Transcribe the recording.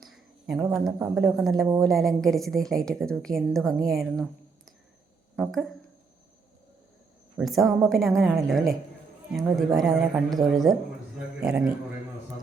ഞങ്ങൾ വന്നപ്പോൾ അമ്പലമൊക്കെ നല്ലപോലെ അലങ്കരിച്ചത്, ലൈറ്റൊക്കെ തൂക്കി എന്ത് ഭംഗിയായിരുന്നു നോക്ക്. ഉത്സവമാകുമ്പോൾ പിന്നെ അങ്ങനെയാണല്ലോ അല്ലേ. ഞങ്ങൾ ദീപാരാധന കണ്ടു തൊഴുത് ഇറങ്ങി.